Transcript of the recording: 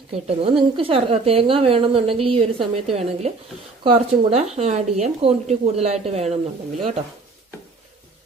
കിട്ടുന്നത്. നിങ്ങൾക്ക് തേങ്ങ വേണമെന്നുണ്ടെങ്കിൽ ഈ ഒരു സമയത്ത് വേണമെങ്കിൽ കുറച്ചും കൂടെ ആഡ് ചെയ്യാം, ക്വാണ്ടിറ്റി കൂടുതലായിട്ട് വേണമെന്നുണ്ടെങ്കിൽ കേട്ടോ.